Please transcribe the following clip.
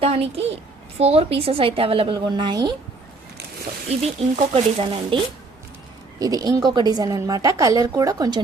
దానికి 4 పీసెస్ అయితే అవైలబుల్గా ఉన్నాయి. సో ఇది ఇంకొక డిజైన్ అండి. ఇది ఇంకొక డిజైన్ అనమాట. కలర్ కూడా కొంచెం.